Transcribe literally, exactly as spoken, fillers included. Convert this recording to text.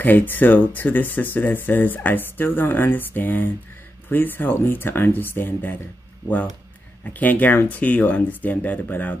Okay, so to this sister that says, I still don't understand. Please help me to understand better. Well, I can't guarantee you'll understand better, but I'll